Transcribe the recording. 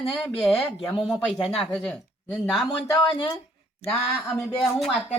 ને બે ગેમોમાં પૈસા નાખે છે. ને ના માનતા હોય ને ના અમે બે હું વાત.